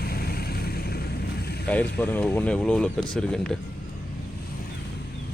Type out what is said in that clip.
Tyres பாருங்கள், ஒவ்வொன்றும் எவ்வளோ எவ்வளோ பெருசு இருக்குன்ட்டு.